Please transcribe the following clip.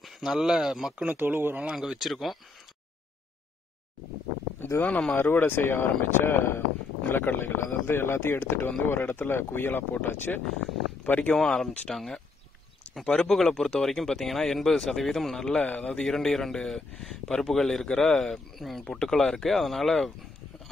நல்ல மக்குன தொழு உரம்லாம் அங்கே வச்சுருக்கோம். இதுதான் நம்ம அறுவடை செய்ய ஆரம்பித்த நிலக்கடலைகள். அதாவது எல்லாத்தையும் எடுத்துகிட்டு வந்து ஒரு இடத்துல குவியலாக போட்டாச்சு, பறிக்கவும் ஆரம்பிச்சிட்டாங்க. பருப்புகளை பொறுத்த வரைக்கும் பார்த்திங்கன்னா 80% நல்ல, அதாவது இரண்டு இரண்டு பருப்புகள் இருக்கிற பொட்டுக்களாக இருக்குது. அதனால்